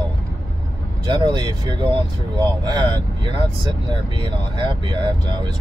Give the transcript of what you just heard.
Generally, if you're going through all that, you're not sitting there being all happy. I have to always